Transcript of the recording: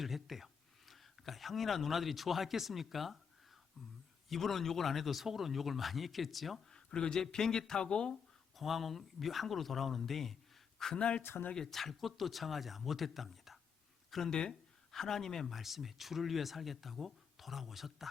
했대요. 그러니까 형이나 누나들이 좋아했겠습니까? 입으로는 욕을 안 해도 속으로는 욕을 많이 했겠죠. 그리고 이제 비행기 타고 공항 한국으로 돌아오는데 그날 저녁에 잘 곳도 정하지 못했답니다. 그런데 하나님의 말씀에 주를 위해 살겠다고 돌아오셨다.